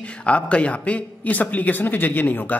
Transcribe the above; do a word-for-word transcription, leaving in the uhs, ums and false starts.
आपका यहाँ पे इस एप्लीकेशन के जरिए नहीं होगा।